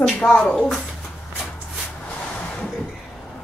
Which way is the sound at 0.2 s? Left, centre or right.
Centre.